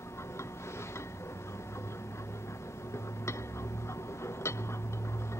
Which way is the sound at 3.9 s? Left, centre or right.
Left.